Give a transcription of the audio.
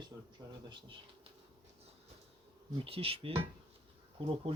Örtmüş arkadaşlar. Müthiş bir propolis.